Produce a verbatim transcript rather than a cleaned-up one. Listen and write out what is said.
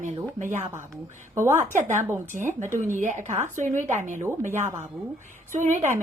င်လို့မရပါဘူး။ဘဝဖြတ်သန်းပုံချင်းမတူညီတဲ့အခါဆွေးနွေးတိုင်ပင်လို့မရပါဘူး။ဆွေးနွေးတိုင်ပင်။